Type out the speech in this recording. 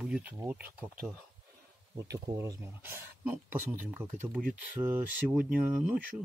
Будет вот как-то вот такого размера. Ну, посмотрим, как это будет сегодня ночью.